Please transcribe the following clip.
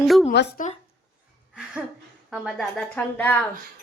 ઠંડુ મસ્ત. અમારા દાદા ઠંડા.